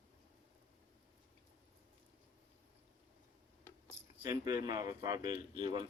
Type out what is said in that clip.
Siyempre mga ka-travel, iwan.